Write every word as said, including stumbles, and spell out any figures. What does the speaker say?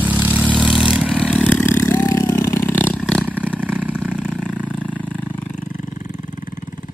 (no speech)